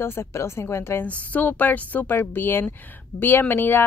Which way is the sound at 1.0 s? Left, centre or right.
Left.